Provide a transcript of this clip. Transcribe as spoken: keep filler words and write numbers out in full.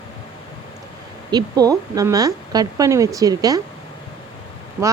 இப்போது நம்ம கட் பண்ணி வச்சுருக்க.